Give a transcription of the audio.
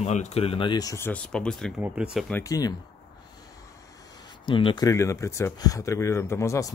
Устанавливать крылья. Надеюсь, что сейчас по-быстренькому прицеп накинем. Ну, именно крылья на прицеп. Отрегулируем тормоза.